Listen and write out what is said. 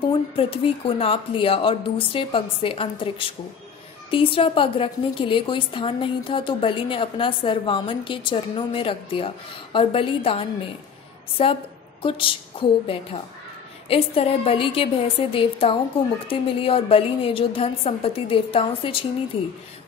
पूर्ण पृथ्वी को नाप लिया और दूसरे पग से अंतरिक्ष को। तीसरा पग रखने के लिए कोई स्थान नहीं था, तो बलि ने अपना सर वामन के चरणों में रख दिया और बलिदान में सब कुछ खो बैठा। इस तरह बलि के भय से देवताओं को मुक्ति मिली और बलि ने जो धन संपत्ति देवताओं से छीनी थी,